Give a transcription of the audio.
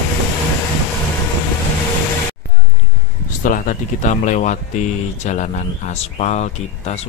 Setelah tadi kita melewati jalanan aspal, kita